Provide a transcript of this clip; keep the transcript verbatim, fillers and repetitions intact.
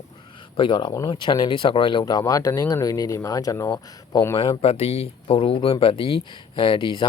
ပိတ်တော့တာပေါ့နော်။ Channel လေး subscribe လုပ်တာပါ။တနင်္ဂနွေနေ့ဒီမှာကျွန်တော်ပုံမှန်ပတ်သီးဗုဒ္ဓဟူးတွင်းပတ်သီးအဲဒီဇ